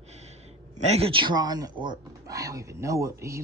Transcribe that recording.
Megatron, or I don't even know what he